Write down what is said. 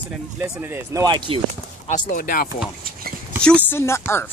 Listen to this. No IQ. I slow it down for him. Houston to Earth.